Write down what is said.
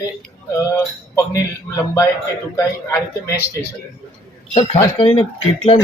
પગની લંબાઈ કે ટૂંકાઈ આ રીતે મેચ થઈ શકે. સર, ખાસ કરીને કેટલા